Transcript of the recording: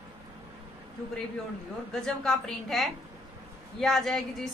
क्यों भी ओढ़ ली, और गजब का प्रिंट है। ये आ जाएगी जी।